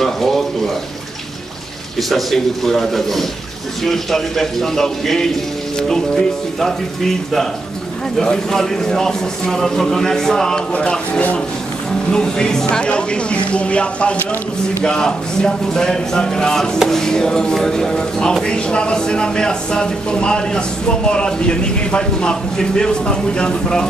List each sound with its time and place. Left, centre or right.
0.0 s frying: centre
2.0 s a man's voice: centre
10.7 s speech: left
12.1 s speech: centre